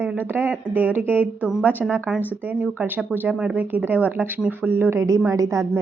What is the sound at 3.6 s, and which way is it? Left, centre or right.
Speech, right.